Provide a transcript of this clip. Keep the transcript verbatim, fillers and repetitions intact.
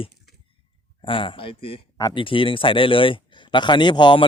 อ่า ไปที อัดอีกทีหนึ่งใส่ได้เลย แล้วคราวนี้พอมา